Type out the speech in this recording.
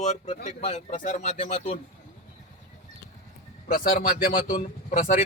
प्रत्येक प्रसार माध्यमातून प्रसारित.